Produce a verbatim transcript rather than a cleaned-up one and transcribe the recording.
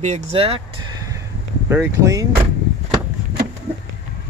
Be exact. Very clean.